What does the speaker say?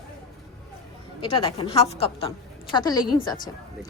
এটা দেখেন হাফ কাপ্তান, সাথে লেগিংস আছে।